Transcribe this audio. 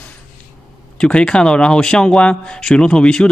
就可以看到，然后相关水龙头维修。